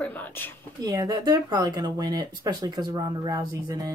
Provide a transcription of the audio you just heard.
Pretty much. Yeah, they're probably going to win it, especially because Ronda Rousey's in it.